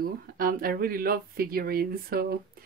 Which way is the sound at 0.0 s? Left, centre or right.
Right.